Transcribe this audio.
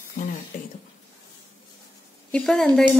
ഇങ്ങനെ കട്ട് ചെയ്തു. ഇപ്പോൾ അതെന്തായി?